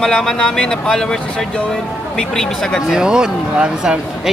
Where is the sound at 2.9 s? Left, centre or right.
Centre.